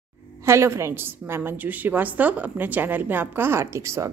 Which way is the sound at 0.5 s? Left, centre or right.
Right.